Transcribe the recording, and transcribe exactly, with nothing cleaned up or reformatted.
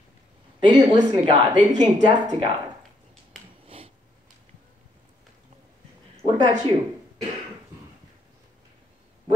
They didn't listen to God. They became deaf to God. What about you?